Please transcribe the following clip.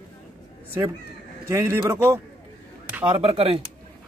Safe change liver को are पर करें।